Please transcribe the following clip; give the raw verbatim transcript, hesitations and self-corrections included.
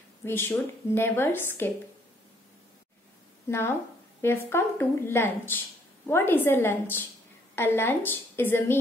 We should never skip. Now we have come to lunch. What is a lunch? A lunch is a meal.